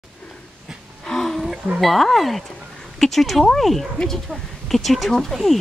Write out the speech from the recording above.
What? Get your toy. Get your toy.